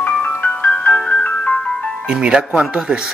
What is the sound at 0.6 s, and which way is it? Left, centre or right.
Music, left.